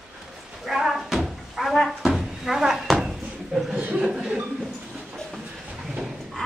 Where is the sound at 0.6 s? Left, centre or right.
Centre.